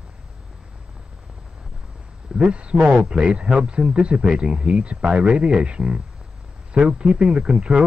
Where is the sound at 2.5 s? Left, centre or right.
Right.